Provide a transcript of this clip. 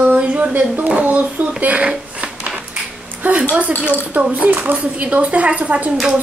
În jur de 200, poate să fie 180, poate să fie 200, hai să facem.